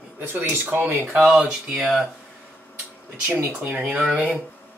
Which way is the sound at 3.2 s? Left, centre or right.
Right.